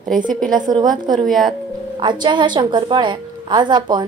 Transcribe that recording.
रेसिपीला सुरुवात करूयात. आजच्या ह्या शंकरपाळ्या आज आपण.